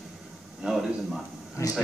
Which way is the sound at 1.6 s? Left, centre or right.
Left.